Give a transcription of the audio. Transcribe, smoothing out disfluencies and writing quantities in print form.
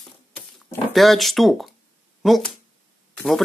5 штук. Ну,